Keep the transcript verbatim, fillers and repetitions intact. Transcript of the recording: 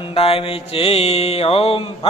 चामुण्डाय विचे। ओम।